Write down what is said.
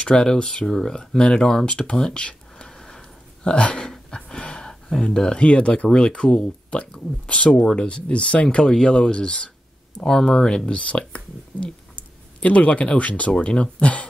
Stratos or Man-at-Arms to punch. And he had like a really cool like sword of the same color yellow as his armor, and it was like, it looked like an ocean sword, you know.